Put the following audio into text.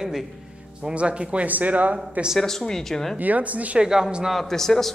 Vamos aqui conhecer a terceira suíte, né? E antes de chegarmos na terceira